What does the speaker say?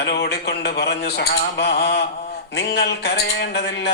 തലോടിക്കൊണ്ട് പറഞ്ഞു, സഹാബ, നിങ്ങൾ കരയേണ്ടതില്ല.